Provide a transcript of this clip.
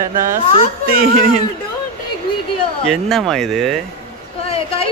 நான் சுத்தி. Don't take video. என்னம்மா இது? கை.